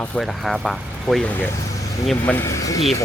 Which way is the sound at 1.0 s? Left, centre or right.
Centre.